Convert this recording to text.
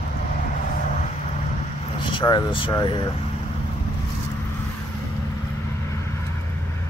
Let's try this right here.